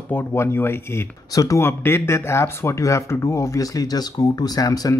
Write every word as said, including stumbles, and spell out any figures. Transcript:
Support One U I eight. So to update that apps, what you have to do, obviously just go to Samsung.